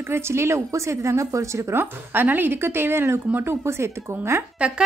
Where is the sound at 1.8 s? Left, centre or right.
Right.